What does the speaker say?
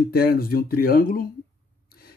Internos de um triângulo.